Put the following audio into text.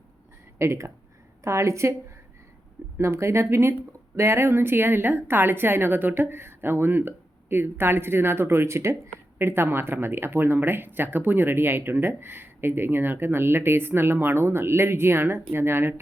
എടുക്കാം. താളിച്ച് നമുക്കതിനകത്ത് പിന്നെ വേറെ ഒന്നും ചെയ്യാനില്ല. താളിച്ച് അതിനകത്തോട്ട് താളിച്ചിട്ട് ഇതിനകത്തോട്ട് ഒഴിച്ചിട്ട് എടുത്താൽ മാത്രം മതി. അപ്പോൾ നമ്മുടെ ചക്കപ്പൂഞ്ഞ് റെഡി ആയിട്ടുണ്ട്. ഇത് ഇങ്ങനെ നല്ല ടേസ്റ്റ്, നല്ല മണവും നല്ല രുചിയാണ്. ഞാൻ.